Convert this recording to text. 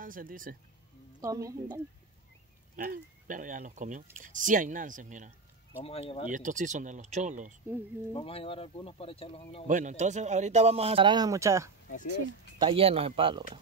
Nances, dice. Ah, pero ya los comió. Sí hay nances, mira. Vamos a llevar. Y estos sí son de los cholos. Vamos a llevar algunos para echarlos en una Bueno, entonces ahorita vamos a naranja, muchachos. Así es. Está lleno ese palo.